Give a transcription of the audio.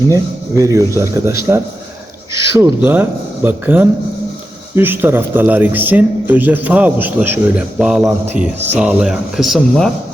Veriyoruz arkadaşlar. Şurada bakın üst tarafta larynx'in özefagusla şöyle bağlantıyı sağlayan kısım var.